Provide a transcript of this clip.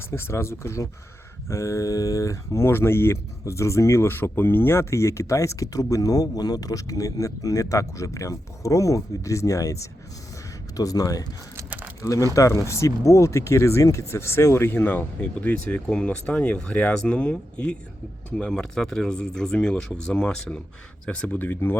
Сразу кажу. Можна її, зрозуміло, що поміняти, є китайські труби, але воно трошки не так уже прям по хрому відрізняється. Хто знає. Елементарно, всі болтики, резинки — це все оригінал. І подивіться, в якому воно стані, в грязному, і амортизатори, зрозуміло, що в замасленому. Це все буде відмивати.